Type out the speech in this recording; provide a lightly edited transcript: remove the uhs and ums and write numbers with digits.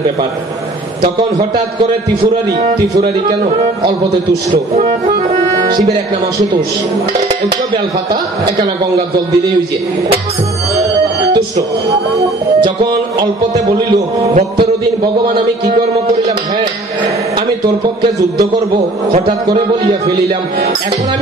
ব্যাপার। তখন হঠাৎ করে ত্রিপুরারি, ত্রিপুরারি কেন অল্পতে তুষ্ট, শিবের এক নাম আশুতোষ, একটু বেলপাতা একখানা গঙ্গার জল দিলেই হয়েছে তুষ্ট। যখন অল্পতে বলিল, ভক্তের অধীন ভগবান আমি কি কর্ম করিলাম, হ্যাঁ আমি তোর পক্ষে যুদ্ধ করব, হঠাৎ করে বলিয়া ফেলিলাম, এখন আমি।